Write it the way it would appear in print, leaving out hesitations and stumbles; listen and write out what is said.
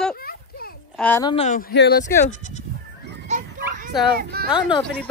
I don't know. Here, let's go. So, I don't know if anybody.